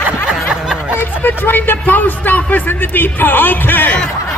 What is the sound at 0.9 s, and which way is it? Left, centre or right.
Speech, left.